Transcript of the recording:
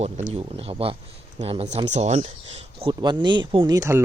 บ่นกันอยู่นะครับว่างานมันซ้ำซ้อน ขุดวันนี้พรุ่งนี้ถ